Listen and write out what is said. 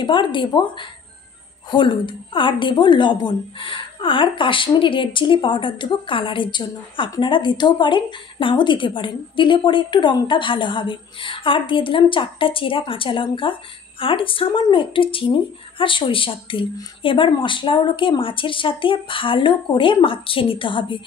এবার দেব হলুদ আর দেব লবণ আর কাশ্মীরি red chilli powder দেবো কালারের জন্য। আপনারা দিতেও পারেন, নাও দিতে পারেন, দিলে পরে একটু রঙটা ভালো হবে। আর দিয়ে দিলাম 4টা চেরা কাঁচা লঙ্কা আর সামান্য একটু চিনি আর সরিষার তেল। এবার মশলাগুলোকে মাছের সাথে ভালো করে মাখিয়ে নিতে হবে।